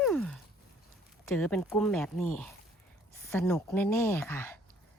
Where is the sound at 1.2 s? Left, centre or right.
Centre.